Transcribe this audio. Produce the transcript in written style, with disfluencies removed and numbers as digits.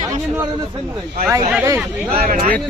ভাই।